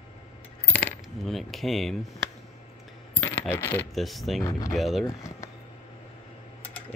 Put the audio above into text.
When it came, I put this thing together.